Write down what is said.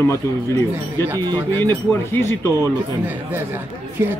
Του βιβλίου, ναι, γιατί είναι που αρχίζει το όλο θέμα. Ναι, βέβαια. Και